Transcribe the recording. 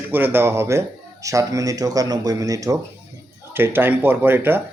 করে দেওয়া হবে, 60 মিনিট হোক আর 90 মিনিট হোক, সেই টাইম পর পর এটা।